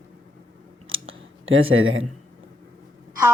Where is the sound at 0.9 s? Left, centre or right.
Right.